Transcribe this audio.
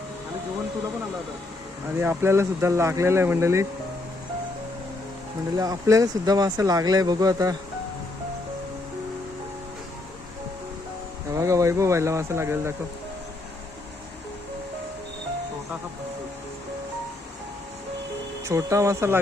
आणि जेवण तुला पण आला आता. आणि आपल्याला सुद्धा लागलेलं आहे मंडळी. मंडळी, आपल्याला सुद्धा मासा लागलाय, बघू आता. हे बघा, वैभव व्हायला मासा लागलेला दाखव. छोटासा. छोटा मासा.